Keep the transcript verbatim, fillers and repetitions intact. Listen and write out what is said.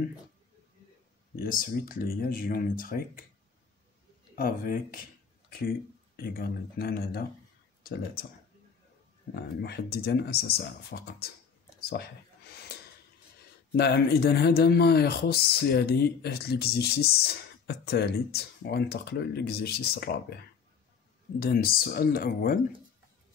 هي suite اللي هي géométrique avec q égale اثنان على ثلاثة، نعم، محددا أساسها فقط، صحيح. نعم، إذا هذا ما يخص يعني l'exercice الثالث، وننتقل ل l'exercice الرابع. إذا السؤال الأول.